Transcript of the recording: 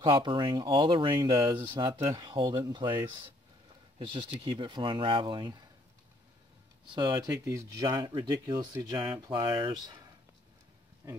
Copper ring, all the ring does is not to hold it in place, it's just to keep it from unraveling. So I take these giant, ridiculously giant pliers and